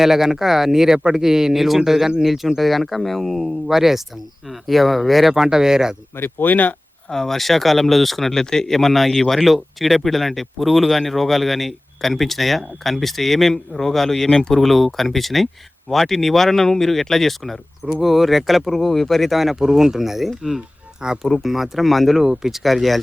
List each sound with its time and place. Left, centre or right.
0.0 s speech: centre
6.1 s speech: left
7.1 s speech: centre